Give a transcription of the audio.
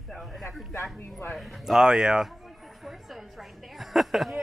So, and that's exactly what. Oh, yeah. The torso's right there.